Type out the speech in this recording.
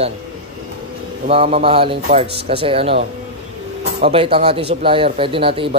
Yung mga mamahaling parts kasi ano, mabait ang ating supplier, pwede natin iba.